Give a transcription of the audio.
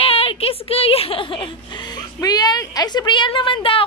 Kiss kuya. Brielle, ay si Brielle naman daw.